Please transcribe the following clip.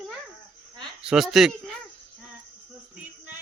स्वस्तिक.